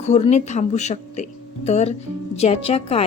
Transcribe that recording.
घोरणे थांबू शकते, तर ज्याच्या काय?